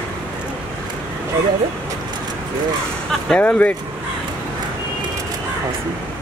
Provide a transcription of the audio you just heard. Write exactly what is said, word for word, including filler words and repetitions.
अरे अरे। Yeah, ma'am, wait.